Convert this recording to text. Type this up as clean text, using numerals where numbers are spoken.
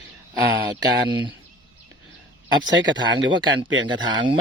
การ up size กระถางหรือว่าการเปลี่ยนกระถาง